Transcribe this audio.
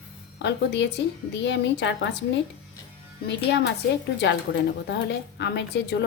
অল্প দিয়েছি, দিয়ে আমি 4-5 মিনিট মিডিয়াম আছে একটু জাল করে নেব, তাহলে আমের যে জলো।